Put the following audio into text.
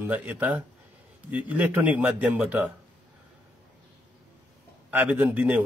यता यो इलेक्ट्रोनिक माध्यमबाट आवेदन दिने।